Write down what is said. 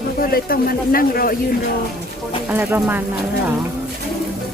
ก็เลยต้องมานั่งรอยืนรอ อะไรประมาณนั้นเหรอ?